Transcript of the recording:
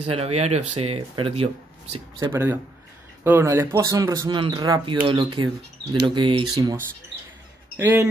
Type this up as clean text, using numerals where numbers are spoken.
El aviario se perdió. Sí, se perdió. Pero bueno, les puedo hacer un resumen rápido de lo que hicimos. El